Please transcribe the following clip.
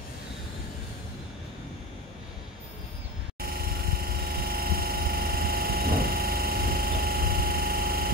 (no speech)